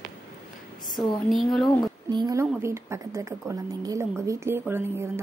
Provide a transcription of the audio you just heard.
So நீங்களும் உங்கள் வீட்டு பக்கத்தில் இருக்க குழந்தைங்க, இல்லை உங்கள் வீட்லேயே குழந்தைங்க இருந்தால்.